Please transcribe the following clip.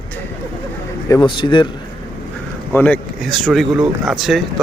এই মসজিদের অনেক হিস্টোরিগুলো আছে।